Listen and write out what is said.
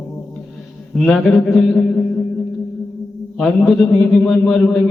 നഗരത്തിൽ 50 നീതിമാന്മാരുണ്ടെങ്കിൽ.